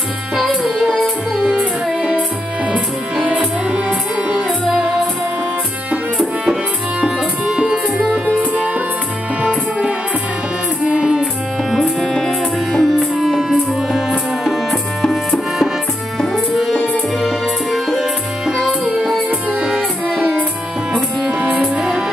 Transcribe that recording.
ඇයි ඔය කළේ ඔබේ සිරුරම හැදුවා. ඔබේ දුක නොබලා පොදු යහපත ගැන මොන ගානෙම යෙදුවා. සුන්දර නාරී ඇයි ඔය කළේ ඔබේ සිරුරම.